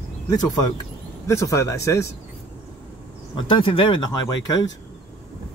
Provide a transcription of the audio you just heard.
Littlefolk. Littlefolk, that says. I don't think they're in the highway code.